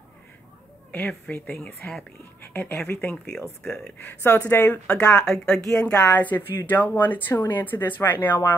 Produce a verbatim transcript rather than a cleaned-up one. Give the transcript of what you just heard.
Everything is happy and everything feels good. So today, again, guys, if you don't want to tune into this right now while